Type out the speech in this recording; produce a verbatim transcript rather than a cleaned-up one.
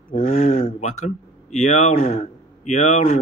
Bakın. Yar, yar.